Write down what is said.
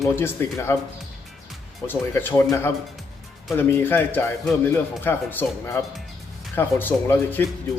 โลจิสติกนะครับ ขนส่งเอกชนนะครับ ก็จะมีค่าใช้จ่ายเพิ่มในเรื่องของค่าขนส่งนะครับ ค่าขนส่งเราจะคิดอยู่